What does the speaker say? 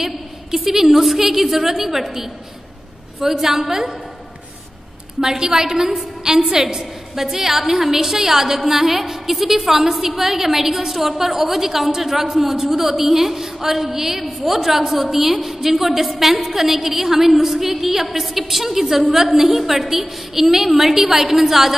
किसी भी नुस्खे की ज़रूरत नहीं पड़ती। For example multivitamins, NSAIDs. बच्चे, आपने हमेशा याद रखना है, किसी भी फार्मेसी पर या मेडिकल स्टोर पर over the counter drugs मौजूद होती हैं और ये वो ड्रग्स होती हैं जिनको डिस्पेंस करने के लिए हमें नुस्खे की या प्रिस्क्रिप्शन की ज़रूरत नहीं पड़ती। इनमें मल्टीविटामिन्स आ।